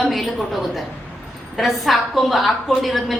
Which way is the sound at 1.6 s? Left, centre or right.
Centre.